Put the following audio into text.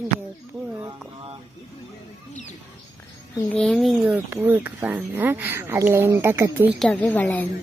இங்கே ஒரு பூ இருக்கும். அங்கேருந்து இங்கே ஒரு பூ இருக்கு பாருங்க. அதில் எந்த கத்திரிக்காவே வளரும்.